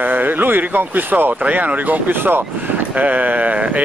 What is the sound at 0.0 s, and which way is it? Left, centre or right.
Speech, right.